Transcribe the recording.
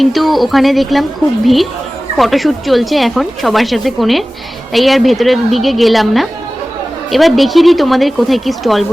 কিন্তু ওখানে দেখলাম খুব ভিড়, ফটোশ্যুট চলছে এখন সবার সাথে কনের, তাই আর ভেতরের দিকে গেলাম না। এবার দেখিয়ে দিই তোমাদের কোথায় কি স্টল।